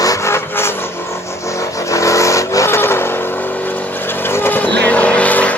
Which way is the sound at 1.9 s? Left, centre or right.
Left.